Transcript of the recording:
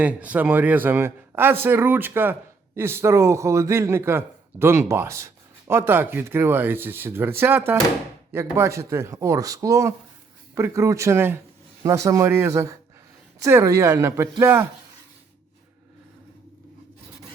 Саморезами. А це ручка із старого холодильника Донбас. Отак відкриваються ці дверцята. Як бачите, оргскло прикручене на саморезах. Це рояльна петля.